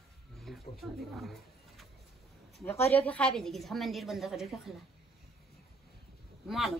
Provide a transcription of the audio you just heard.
कर्यो कि खाबे कि मंदिर बंद कर्यो कि खला। मालो।